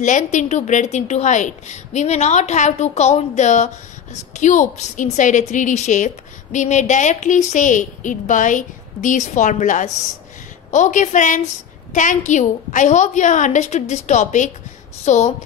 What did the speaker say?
Length into breadth into height. We may not have to count the cubes inside a 3D shape. We may directly say it by these formulas. Okay friends, thank you. I hope you have understood this topic. So